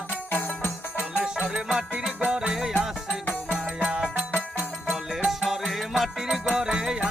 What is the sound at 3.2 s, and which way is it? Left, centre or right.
Music, left.